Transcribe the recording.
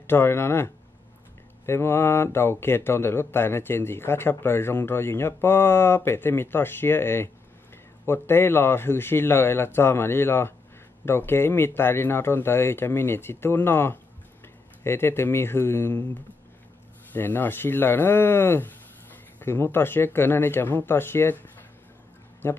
Rog li no na. Peb muab daus kiag rau ntawm lub tais no ces ntxim qab tshaj plaws zoo rau yus nyob pob pem tej me toj siab es ua teb los hws si lawm es los txog mam li los daus kiag ib me tais li no rau ntawd cov me niam txiv tub noj es tej tus me hws no si lawm na. Khwv Hmoob toj siab kawg na, nej cov Hmoob toj siab.